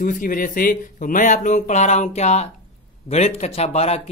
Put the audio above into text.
की वजह से। तो मैं आप लोगों को पढ़ा रहा हूँ क्या, गणित कक्षा 12 की।